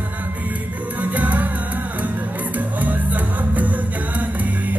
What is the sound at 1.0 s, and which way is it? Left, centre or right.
Music, right.